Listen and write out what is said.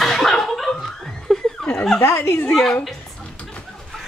And that needs to go.